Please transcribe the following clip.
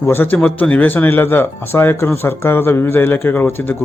ವಸತಿ ಮತ್ತು ನಿವೇಶನ ಇಲ್ಲದ ಅಸಹಾಯಕರನ್ನು ಸರ್ಕಾರದ ವಿವಿಧ ಇಲಾಖೆಗಳ ವತಿಯಿಂದ.